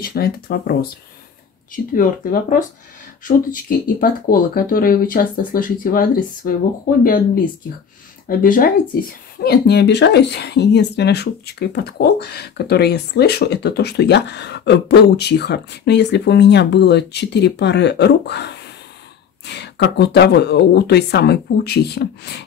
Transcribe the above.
На этот вопрос. Четвертый вопрос. Шуточки и подколы, которые вы часто слышите в адрес своего хобби от близких. Обижаетесь? Нет, не обижаюсь. Единственная шуточка и подкол, который я слышу, это то, что я паучиха. Но если бы у меня было 4 пары рук, как у той самой паучихи,